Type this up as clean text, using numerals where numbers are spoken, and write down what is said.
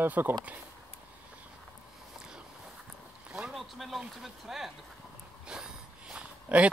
För kort. Har du något som är långt som ett träd? Jag